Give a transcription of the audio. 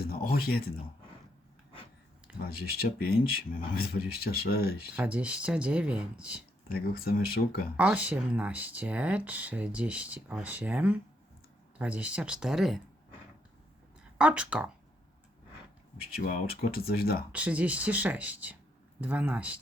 O jedno. 25, my mamy 26. 29. Tego chcemy szukać. 18, 38, 24. Oczko. Puściła oczko, czy coś da? 36, 12.